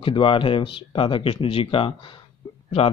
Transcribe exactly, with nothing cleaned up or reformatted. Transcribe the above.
द्वार है राधा कृष्ण जी का।